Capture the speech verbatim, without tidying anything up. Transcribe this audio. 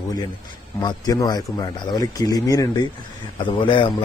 ആവോലിയാണ്. മത്തിയൊന്നും ആർക്കും വേണ്ട. അതുപോലെ കിളിമീനുണ്ട്. അതുപോലെ നമ്മൾ.